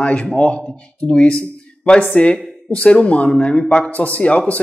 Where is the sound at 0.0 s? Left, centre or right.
Left.